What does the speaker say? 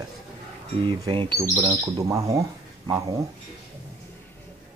E vem aqui o branco do marrom, marrom.